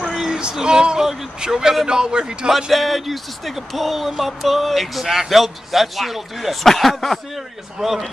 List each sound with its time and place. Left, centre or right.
0.3 s a man's voice: centre
2.7 s a man's voice: centre